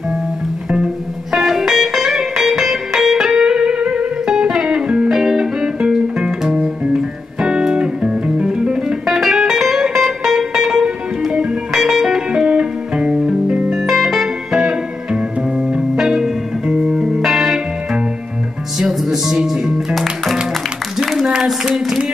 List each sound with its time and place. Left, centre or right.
1.3 s music: centre
3.3 s music: centre
13.1 s music: centre
17.0 s music: centre
18.8 s music: centre
21.0 s a sound: centre